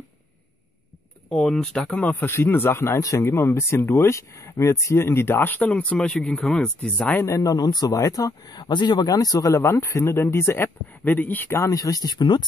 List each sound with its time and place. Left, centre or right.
1.3 s speech: centre; by 3.0 s left
3.0 s speech: left
3.3 s speech: left
7.2 s speech: left
9.6 s speech: left
11.5 s speech: left